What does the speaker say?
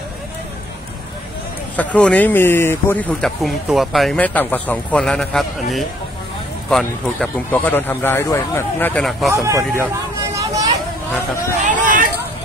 สักครู่นี้มีผู้ที่ถูกจับกุมตัวไปไม่ต่ำกว่า2 คนแล้วนะครับอันนี้ ก่อนถูกจับกุมตัวก็โดนทำร้ายด้วยน่าจะหนักพอสมควรทีเดียว นะครับ